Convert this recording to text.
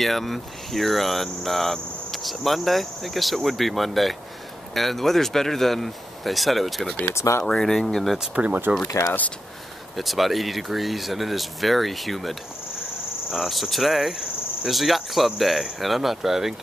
P.M. here on, is it Monday? I guess it would be Monday. And the weather's better than they said it was going to be. It's not raining and it's pretty much overcast. It's about 80 degrees and it is very humid. So today is a yacht club day, and I'm not driving.